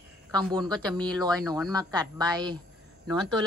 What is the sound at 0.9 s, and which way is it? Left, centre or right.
Speech, centre.